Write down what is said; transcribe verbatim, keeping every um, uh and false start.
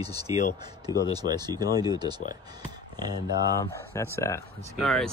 Of steel to go this way, so you can only do it this way. And um, that's that. Let's get All right.